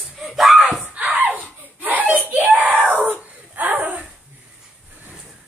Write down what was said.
Guys, I hate you!